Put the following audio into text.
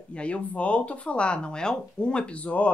E aí eu volto a falar, não é um episódio.